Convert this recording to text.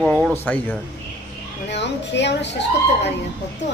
বড় বড় সাইজ হয়। মানে আম খেয়ে আমরা শেষ করতে পারি না, কত।